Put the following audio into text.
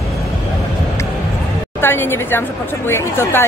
Totalnie nie wiedziałam, że potrzebuję i totalnie.